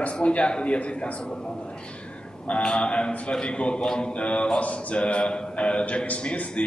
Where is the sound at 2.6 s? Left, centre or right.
Left.